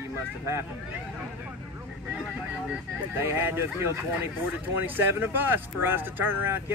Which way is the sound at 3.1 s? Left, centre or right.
Right.